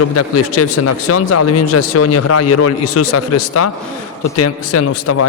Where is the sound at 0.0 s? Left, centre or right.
Left.